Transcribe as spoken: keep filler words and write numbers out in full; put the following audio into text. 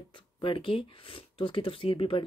पढ़ के तो उसकी तफसीर भी पढ़।